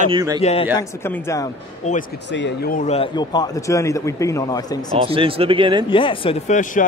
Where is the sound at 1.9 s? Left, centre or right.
Left; by 4.7 s centre.